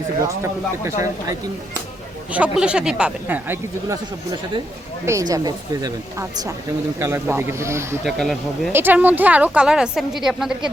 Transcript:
বক্সটা প্রত্যেকটার সাথে আইকিন সবগুলোর সাথেই পাবেন। হ্যাঁ, আইকি যেগুলো আছে সবগুলোর সাথে পেয়ে যাবেন। বক্স পেয়ে যাবেন। আচ্ছা, এটার মধ্যে কালারগুলো দেখিয়ে দিচ্ছি, এটার মধ্যে দুইটা কালার হবে। এটার মধ্যে আরো কালার আছে, আমি যদি আপনাদেরকে।